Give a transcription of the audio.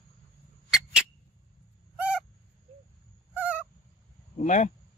Tumeh.